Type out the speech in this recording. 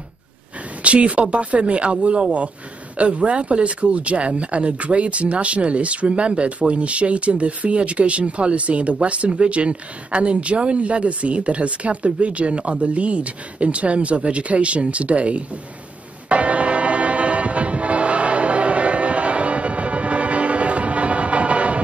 Chief Obafemi Awolowo, a rare political gem and a great nationalist remembered for initiating the free education policy in the Western region, an enduring legacy that has kept the region on the lead in terms of education today.